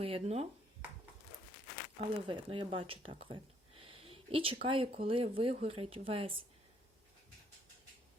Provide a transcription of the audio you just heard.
Видно, але видно, я бачу, так видно. І чекаю, коли вигорить весь.